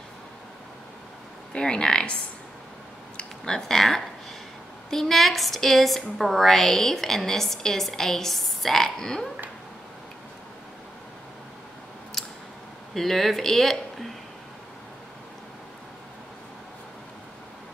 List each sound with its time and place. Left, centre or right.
1.5 s a woman's voice: centre
3.2 s a woman's voice: centre
12.9 s speech: centre